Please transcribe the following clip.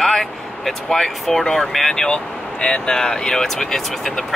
It's white four-door manual, and you know, it's within the